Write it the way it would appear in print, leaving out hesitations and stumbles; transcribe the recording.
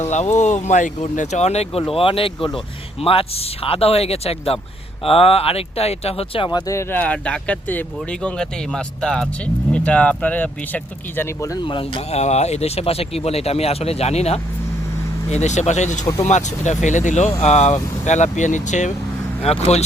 O my goodness, অনেকগুলো অনেকগুলো মাছ সাদা হয়ে গেছে একদম। আরেকটা, এটা হচ্ছে আমাদের ঢাকাতে বুড়িগঙ্গাতে এই মাছটা আছে। এটা আপনারা বিষাক্ত কি জানি বলেন, এদেশের ভাষা কি বলে এটা আমি আসলে জানি না। এদেশের ভাষায় যে ছোটো মাছ এটা ফেলে দিল, তেলাপিয়া নিচ্ছে, খোল।